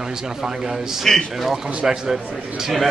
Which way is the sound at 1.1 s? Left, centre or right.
Centre.